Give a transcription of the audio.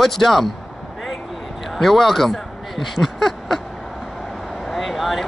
It's dumb. Thank you, John. You're welcome. Right on.